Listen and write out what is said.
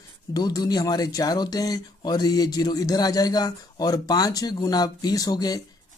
2 दूनी हमारे 4 होते हैं और ये 0 इधर आ जाएगा और 5 गुना 20 हो गए।